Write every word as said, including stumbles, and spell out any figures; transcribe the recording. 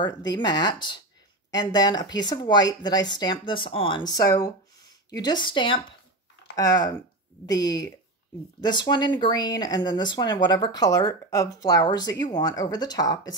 The mat, and then a piece of white that I stamped this on. So you just stamp um, the this one in green and then this one in whatever color of flowers that you want over the top. It's